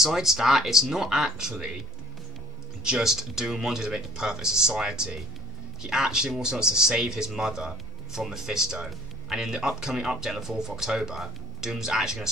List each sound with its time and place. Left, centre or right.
0.0 s speech: centre
2.8 s speech: centre